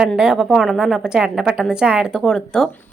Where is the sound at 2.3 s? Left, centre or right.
Centre.